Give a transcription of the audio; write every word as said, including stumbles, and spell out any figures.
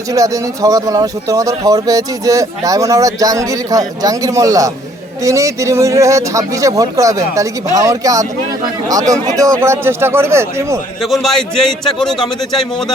ছিল এতদিন শওকত মোল্লা, আমরা সূত্র মতো খবর পেয়েছি যে ডায়মন্ড হারবার জাহাঙ্গীর খা- জাহাঙ্গীর মোল্লা তিনি তৃণমূলের হয়ে ছাব্বিশে ভোট করাবেন, তাহলে কি ভাঙড়কে আত- আতঙ্কিত করার চেষ্টা করবে তৃণমূল? দেখুন ভাই, যে ইচ্ছা করুক, আমি তো চাই মমতা।